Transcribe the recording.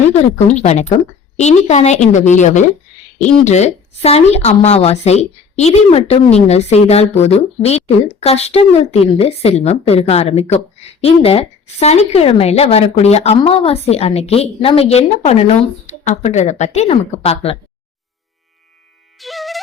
அனைவருக்கும் வணக்கம். இன்னைக்கான இந்த வீடியோவில் இன்று சனி அமாவாசை. இதை மட்டும் நீங்கள் செய்தால் போதும், வீட்டில் கஷ்டங்கள் தீர்ந்து செல்வம் பெருக ஆரம்பிக்கும். இந்த சனிக்கிழமையில வரக்கூடிய அமாவாசை அன்னைக்கு நம்ம என்ன பண்ணணும் அப்படின்றத பத்தி நமக்கு பார்க்கலாம்.